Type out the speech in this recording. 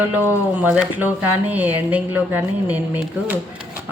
మొదట్లో కానీ ఎండింగ్లో కానీ నేను మీకు.